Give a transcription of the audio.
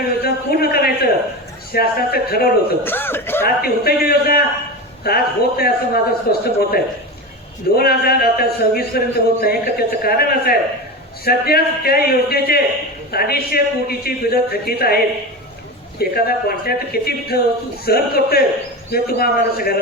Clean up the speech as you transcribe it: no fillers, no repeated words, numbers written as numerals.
योजना पूर्ण करायचं शासनाचं ठरवलं होतं. आज ती होते की योजना? आज होत नाही असं माझं स्पष्ट मत आहे. 2026 पर्यंत होत नाही का? त्याचं कारण असं आहे, सध्या त्या योजनेचे 250 कोटीची बिलं थकीत आहेत. एखादा कॉन्ट्रॅक्ट किती सहन करतोय हे तुम्हाला आम्हाला सगळ्यांना.